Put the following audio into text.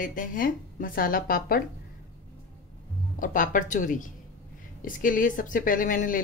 लेते हैं मसाला पापड़ और पापड़ चूरी। इसके लिए सबसे पहले मैंने ले